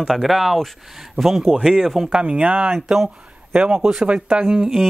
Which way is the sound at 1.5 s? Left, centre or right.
Right.